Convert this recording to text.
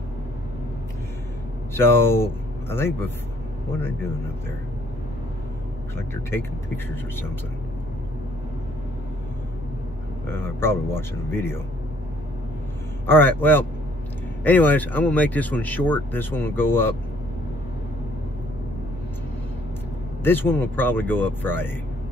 So, I think, what are they doing up there? Looks like they're taking pictures or something. They're probably watching a video. All right, well, anyways, I'm going to make this one short. This one will go up. This one will probably go up Friday.